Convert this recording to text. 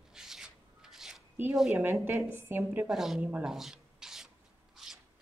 Y obviamente siempre para un mismo lado.